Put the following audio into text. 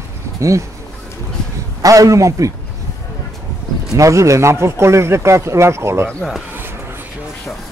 Ai numai un pic. Noi zile n-am fost colegi de clasă la școală. Da, da. Și așa.